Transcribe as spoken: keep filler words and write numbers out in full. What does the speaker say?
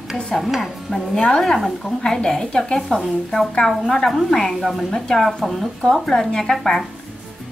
Cái sẫm nè, mình nhớ là mình cũng phải để cho cái phần rau câu nó đóng màng rồi mình mới cho phần nước cốt lên nha các bạn.